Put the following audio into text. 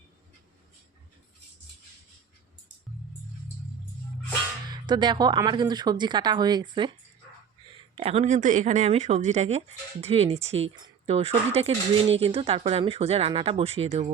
তো দেখো আমার কিন্তু সবজি কাটা হয়ে গেছে। এখন কিন্তু এখানে আমি সবজিটাকে ধুয়ে নিচ্ছি। তো সবজিটাকে ধুয়ে নিয়ে কিন্তু তারপরে আমি সোজা রান্নাটা বসিয়ে দেবো।